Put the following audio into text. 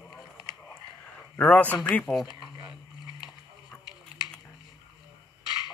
They're awesome people.